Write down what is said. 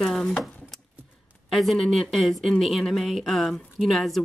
As in the anime, you know, as the